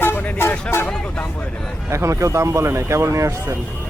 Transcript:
এখন নিয়ে আসলাম, এখনো কেউ দাম বলে ভাই। এখনো কেউ দাম বলে নাই, কেবল নিয়ে আসছেন।